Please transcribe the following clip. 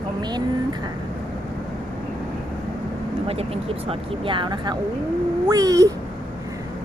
คอมเมนต์ค่ะ ไม่ว่าจะเป็นคลิป short คลิปยาวนะคะโอ้ย